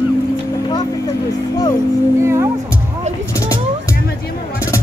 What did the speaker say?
The coffee thing was closed. Yeah, I was It was closed? Grandma, do you have more water?